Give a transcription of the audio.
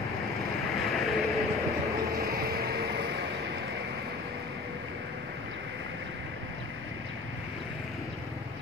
(no speech)